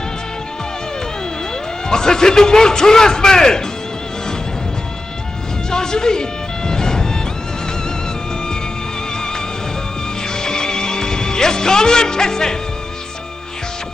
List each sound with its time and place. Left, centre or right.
1.9 s a man's voice: left
5.7 s music: left
10.2 s music: left